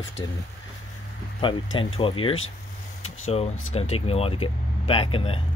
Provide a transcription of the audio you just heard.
In probably 10, 12 years. So it's going to take me a while to get back in the